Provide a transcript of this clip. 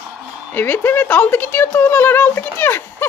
Evet, aldı gidiyor tuğlalar, aldı gidiyor.